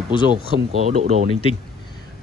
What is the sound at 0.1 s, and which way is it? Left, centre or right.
Speech, centre.